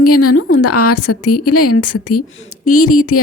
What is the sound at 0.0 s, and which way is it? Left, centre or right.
A woman's voice, left.